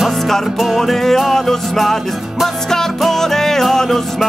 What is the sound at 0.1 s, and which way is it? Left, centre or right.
Music, centre.